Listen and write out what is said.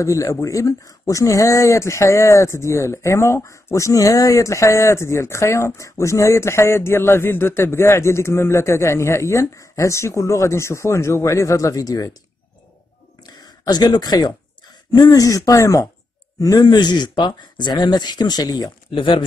بين الاب والابن؟ واش نهاية الحياة ديال ايمون؟ واش نهاية الحياة ديال كريون؟ واش نهاية الحياة ديال la ville de Thèbes كاع، ديال ديك المملكة كاع نهائيا؟ هادشي كله غادي نشوفوه، نجاوبوا عليه في هاد la vidéo هادي. اش قال له كريون؟ Ne me juge pas Hémon، ne me juge pas، زعما ما تحكمش عليا. Le verbe.